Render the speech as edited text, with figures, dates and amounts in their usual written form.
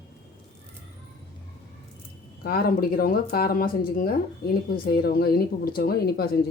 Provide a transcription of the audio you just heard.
காரம் பிடிக்கிறவங்க காரமாக செஞ்சுக்கோங்க, இனிப்பு செய்கிறவங்க இனிப்பு பிடிச்சவங்க இனிப்பாக செஞ்சு.